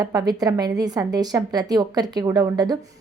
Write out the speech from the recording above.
పవిత్రమైనది. ఈ సందేశం ప్రతి ఒక్కరికి కూడా ఉండదు.